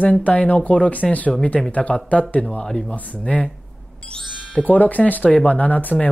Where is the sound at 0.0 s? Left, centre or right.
Left.